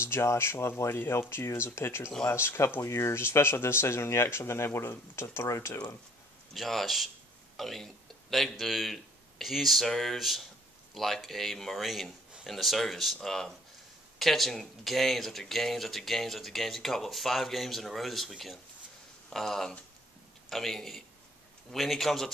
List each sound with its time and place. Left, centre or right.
0.0 s speech: left
6.5 s speech: centre
19.3 s speech: centre